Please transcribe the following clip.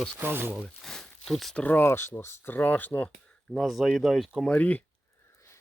Розказували. Тут страшно, страшно нас заїдають комарі.